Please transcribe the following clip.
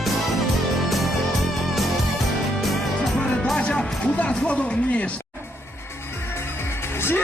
Передача, удар сходу, ні.